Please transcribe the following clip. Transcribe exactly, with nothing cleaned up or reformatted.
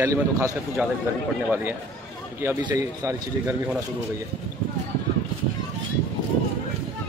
दिल्ली में तो खासकर कुछ ज़्यादा गर्मी पड़ने वाली है, क्योंकि अभी से ही सारी चीज़ें गर्मी होना शुरू हो गई है।